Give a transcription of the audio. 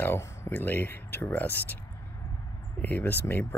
Now we lay to rest Avis Mae.